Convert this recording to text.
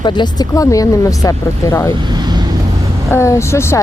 Для стекла, але я ними все протираю. Що ще?